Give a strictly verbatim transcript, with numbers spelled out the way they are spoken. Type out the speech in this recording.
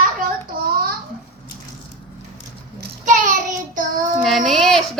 Cherry. Gnyanesh.